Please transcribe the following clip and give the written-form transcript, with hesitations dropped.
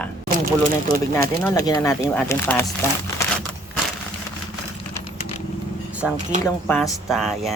Kumukulo na yung tubig natin, no? Lagyan na natin yung ating pasta. 1 kilong pasta, yan.